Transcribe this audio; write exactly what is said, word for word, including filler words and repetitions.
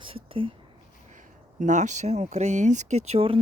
Наше українське чорне.